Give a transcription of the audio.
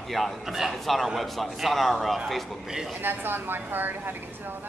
Yeah, it's on our website. It's on our Facebook page. And that's on my card, how to get to all that?